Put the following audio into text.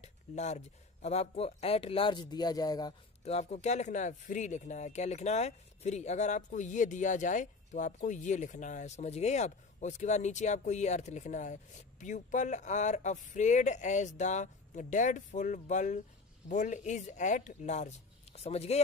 Large. अब आपको at large दिया जाएगा तो आपको क्या लिखना है? फ्री लिखना है। क्या लिखना है? फ्री। अगर आपको ये दिया जाए तो आपको ये लिखना है, समझ गए आप। उसके बाद नीचे आपको ये अर्थ लिखना है, people are afraid as the dreadful bull is at large, समझ गए।